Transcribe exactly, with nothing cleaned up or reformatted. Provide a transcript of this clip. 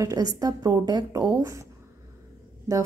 It is the product of the